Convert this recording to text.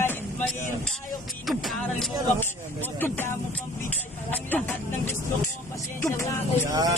Kahit mahirap tayo, pinag-aral mo ako. Sadya mo pang bigay ang lahat ng gusto ko. Pasensya na ako.